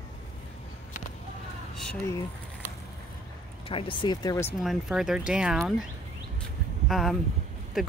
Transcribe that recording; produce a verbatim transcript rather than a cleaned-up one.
Show you. Tried to see if there was one further down. Um, the